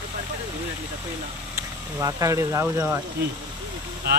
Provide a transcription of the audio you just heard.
वाकाकडे जाऊ जावा.